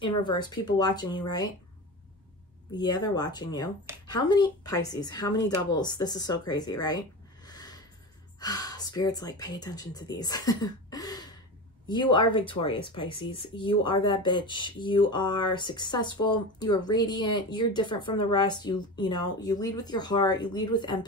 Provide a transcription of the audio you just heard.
In reverse, people watching you, right? Yeah, they're watching you. How many Pisces, how many doubles? This is so crazy, right? Spirit's like, pay attention to these. You are victorious, Pisces. You are that bitch. You are successful. You are radiant. You're different from the rest. You know, you lead with your heart. You lead with empathy.